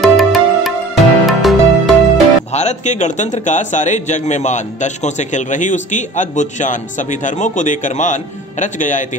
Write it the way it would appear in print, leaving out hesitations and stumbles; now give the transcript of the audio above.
भारत के गणतंत्र का सारे जग में मान, दशकों से खिल रही उसकी अद्भुत शान, सभी धर्मों को देकर मान, रच गया इतिहास।